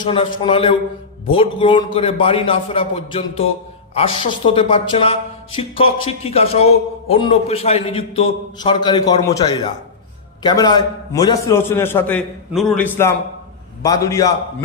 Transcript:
শোনালেও vote গ্রহণ করে বাড়ি না ফেরা পর্যন্ত আশ্বস্ত হতে পারছে না শিক্ষক শিক্ষিকা সহ অন্য পেশায় নিযুক্ত সরকারি কর্মচারীরা। ক্যামেরায় মোজাসির হোসেনের সাথে নুরুল ইসলাম, বাদুড়িয়া।